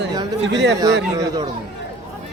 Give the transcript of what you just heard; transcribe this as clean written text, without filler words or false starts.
സിബിലിയ പോയി ഇറങ്ങിക്ക. തുടങ്ങും.